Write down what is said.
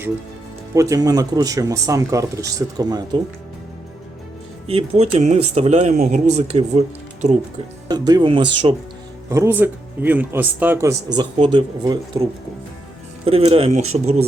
Потім ми накручуємо сам картридж ситкомету. І потім ми вставляємо грузики в трубки. Дивимось, щоб грузик він ось так ось заходив в трубку. Перевіряємо, щоб грузик.